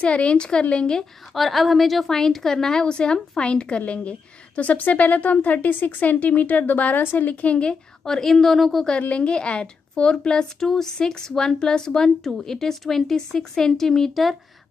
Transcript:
Arrange कर लेंगे और अब हमें जो फाइंड करना है उसे हम फाइंड कर लेंगे। तो सबसे पहले तो हम 36 सेंटीमीटर दोबारा से लिखेंगे और इन दोनों को कर लेंगे add. 4 + 2 6, 1 + 1 2, it is 26 centimetre।